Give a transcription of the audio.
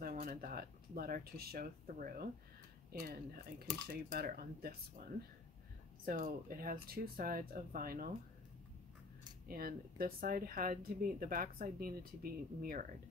I wanted that letter to show through, and I can show you better on this one. So it has two sides of vinyl, and this side had to be, the back side needed to be mirrored.